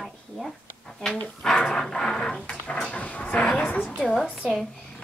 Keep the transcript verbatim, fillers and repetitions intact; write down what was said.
Right here. So here's the door. So.